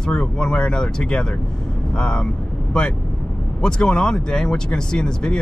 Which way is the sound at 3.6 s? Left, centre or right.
Centre.